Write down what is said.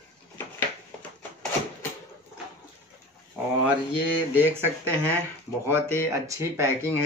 और ये देख सकते हैं बहुत ही अच्छी पैकिंग है।